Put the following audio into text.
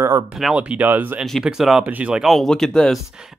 Or Penelope does, and she picks it up and she's like, oh, look at this.